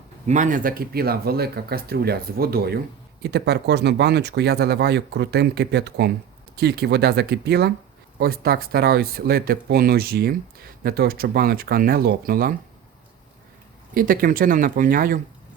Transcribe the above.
У мене закипіла велика каструля з водою. І тепер кожну баночку я заливаю крутим кип'ятком. Тільки вода закипіла, ось так стараюсь лити по ножі, для того, щоб баночка не лопнула. І таким чином наповняю.